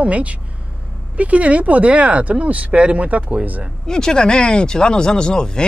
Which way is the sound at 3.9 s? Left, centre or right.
Centre.